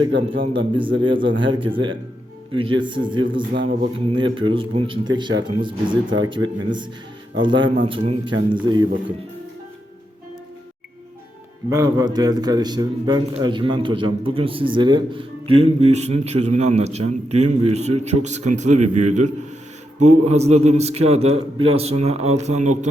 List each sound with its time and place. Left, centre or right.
0.1 s a man's voice: right
0.9 s a man's voice: right
3.5 s a man's voice: right
3.9 s a man's voice: right
11.7 s a man's voice: centre